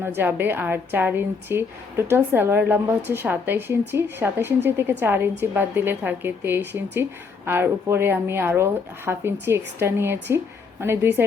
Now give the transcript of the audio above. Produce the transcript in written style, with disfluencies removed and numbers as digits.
যাবে। আর 4 ইঞ্চি টোটাল সালোয়ার লম্বা হচ্ছে 27 ইঞ্চি। 27 ইঞ্চি থেকে 4 ইঞ্চি বাদ দিলে থাকে 23 ইঞ্চি। আর উপরে আমি আরও half inch extra নিয়েছি, মানে দুই সাইড।